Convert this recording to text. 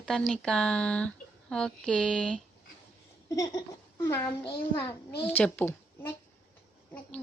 Tannika. Okay. Mummy, mummy. చెప్పు. నాకు.